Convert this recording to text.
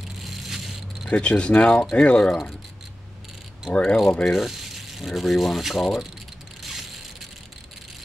Pitch is now aileron, or elevator, whatever you want to call it.